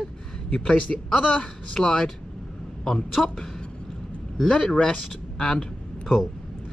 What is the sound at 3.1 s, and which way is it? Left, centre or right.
Speech, centre.